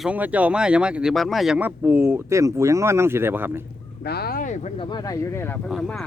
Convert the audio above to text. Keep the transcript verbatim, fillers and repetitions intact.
สงฆ์เขาเจ้ามาอย่ามาปฏิบัติมาอยากมาปูเต้นปูหยังนอนนำสิได้บ่ครับนี่ ได้เพิ่นก็มาได้อยู่ได้ล่ะเพิ่นก็มา